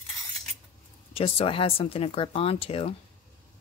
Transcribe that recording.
just so it has something to grip onto.